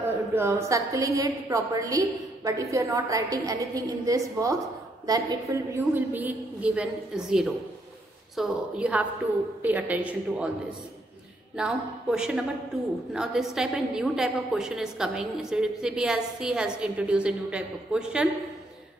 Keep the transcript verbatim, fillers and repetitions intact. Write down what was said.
uh, circling it properly, but if you are not writing anything in this box, then it will you will be given zero. So you have to pay attention to all this. Now question number two. Now this type a new type of question is coming. C B S E has introduced a new type of question.